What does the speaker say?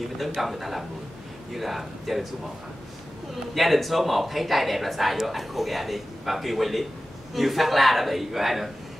Mới tấn công người ta làm 10. Như là gia đình số 1 hả? Gia đình số 1 thấy trai đẹp là xài vô ảnh khô gà đi và kêu quay clip. Như Phát La đã bị rồi ai nữa.